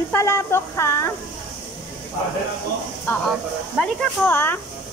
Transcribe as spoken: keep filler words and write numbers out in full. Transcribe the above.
Palabok ha? Oo. Balik ako ah.